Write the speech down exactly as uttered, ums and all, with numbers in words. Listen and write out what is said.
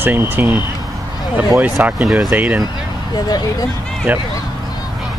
Same team. The boy's talking to is Aiden. Yeah, they're Aiden. Yep.